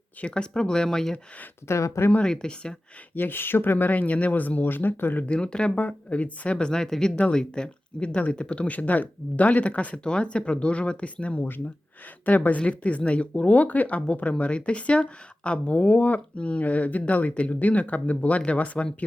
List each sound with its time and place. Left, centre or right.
0.3 s speech: left
1.7 s speech: left
2.2 s speech: centre
3.2 s speech: left
5.2 s speech: left
5.7 s speech: left
16.3 s speech: left